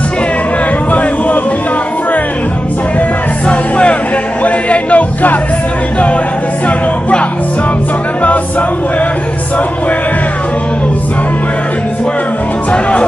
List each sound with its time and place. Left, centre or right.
3.4 s music: left
4.4 s music: left
8.2 s music: left